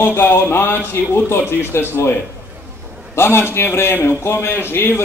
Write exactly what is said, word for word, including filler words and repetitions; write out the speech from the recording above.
Mogao naći utočište svoje. Današnje vreme u kome živ.